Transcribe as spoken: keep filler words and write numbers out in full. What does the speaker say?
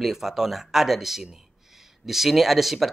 Fatonah ada di sini. Di sini ada sifat.